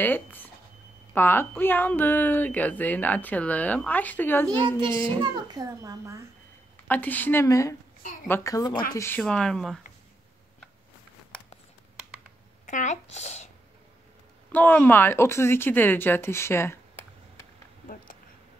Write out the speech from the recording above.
Evet. Bak uyandı. Gözlerini açalım. Açtı gözlerini. Bir ateşine bakalım ama. Ateşine mi? Evet. Bakalım ateşi var mı? Kaç? Normal 32 derece ateşi. Burada.